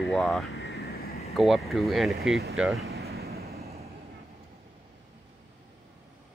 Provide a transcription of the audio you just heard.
Go up to Anakeesta.